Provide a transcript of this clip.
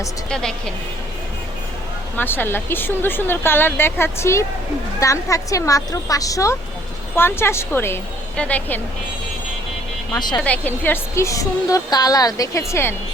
এটা দেখেন মাশাআল্লাহ কি সুন্দর সুন্দর কালার দেখাচ্ছি, দাম থাকছে মাত্র 550 করে। এটা দেখেন মাশাআল্লাহ, দেখেন ভিউয়ার্স কি সুন্দর কালার দেখেছেন।